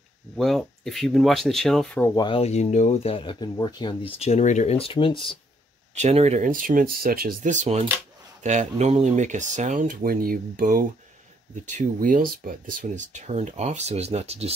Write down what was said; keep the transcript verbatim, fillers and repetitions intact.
Well, if you've been watching the channel for a while, you know that I've been working on these generator instruments. Generator instruments such as this one that normally make a sound when you bow the two wheels, but this one is turned off so as not to